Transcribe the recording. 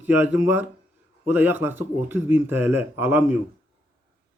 İhtiyacım var. O da yaklaşık 30.000 TL alamıyorum.